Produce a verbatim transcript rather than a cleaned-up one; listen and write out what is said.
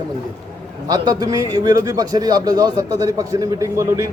म्हणजे आता तुम्ही विरोधी पक्षाने, आपल्या जेव्हा सत्ताधारी पक्षाने मिटिंग बोलवली.